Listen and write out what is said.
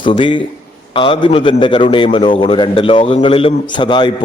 സ്തുതി. ആദ്യമതന്റെ കരുണയും മനോഗുണവും രണ്ട് ലോകങ്ങളിലും സദാ.